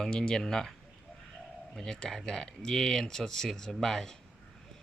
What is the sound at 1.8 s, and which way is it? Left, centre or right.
Speech, centre.